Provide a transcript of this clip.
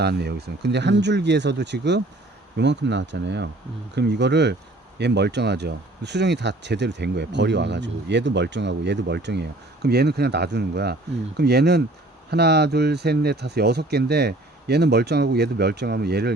나왔네요, 여기서. 근데 한 줄기에서도 지금 요만큼 나왔잖아요. 그럼 이거를 얘 멀쩡하죠. 수정이 다 제대로 된 거예요. 벌이 와가지고 얘도 멀쩡하고 얘도 멀쩡해요. 그럼 얘는 그냥 놔두는 거야. 그럼 얘는 하나, 둘, 셋, 넷, 다섯, 여섯 개인데 얘는 멀쩡하고 얘도 멀쩡하면 얘를.